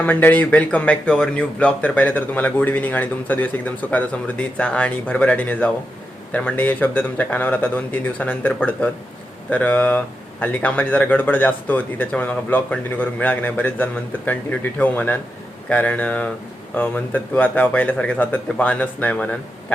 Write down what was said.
मंडळी, welcome back to our new blog. तर पहिले तर तुम्हाला गुड इव्हिनिंग आणि तुमचा दिवस एकदम सुखाचा, समृद्धीचा आणि भरभराटीने जावो. तर मंडळी, हे शब्द तुमच्या कानावर आता 2-3 दिवसानंतर पडतात. तर हल्ली कामाची जरा गडबड जास्त होती, त्याच्यामुळे मला ब्लॉग कंटिन्यू करून मिळाक नाही. बरेच जण म्हणतात कंटिन्युटी ठेव म्हणान, कारण म्हणतात तू आता पहिल्यासारखे सातत्य पाहणच नाही म्हणान.